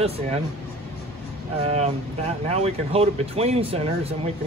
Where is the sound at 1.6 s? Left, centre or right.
Centre.